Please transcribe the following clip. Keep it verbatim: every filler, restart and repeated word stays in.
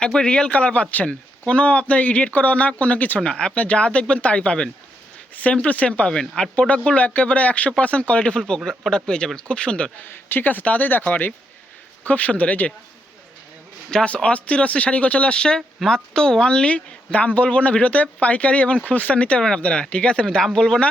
একবার real colour পাচ্ছেন, কোনো আপনার এডিট করা না, কোনো কিছু না। আপনি যা দেখবেন তাই পাবেন, same to same পাবেন। আর প্রোডাক্টগুলো একেবারে একশো percent কোয়ালিটিফুল প্রোডাক্ট পেয়ে যাবেন। খুব সুন্দর, ঠিক আছে, তাড়াতাড়ি দেখাও আরিফ। খুব সুন্দর, এই যে জাস্ট অস্থির অস্থির শাড়িগুলো চলে আসছে মাত্র ওনলি, দাম বলবো না ভিডিওতে, পাইকারি এবং খুচরা নিতে পারবেন আপনারা, ঠিক আছে? আমি দাম বলবো না।